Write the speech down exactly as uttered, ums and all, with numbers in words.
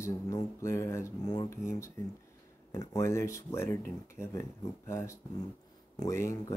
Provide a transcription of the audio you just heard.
No player has more games in an Oilers sweater than Kevin, who passed Wayne.